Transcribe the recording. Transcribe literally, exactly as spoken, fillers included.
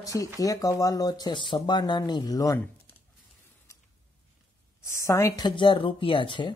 પછી એક હવાલો છે શબાનાની લોન સાઠ હજાર રૂપિયા છે.